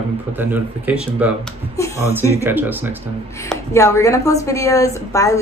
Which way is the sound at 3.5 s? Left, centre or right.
Centre.